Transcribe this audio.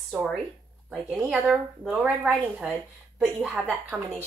Story, like any other Little Red Riding Hood, but you have that combination.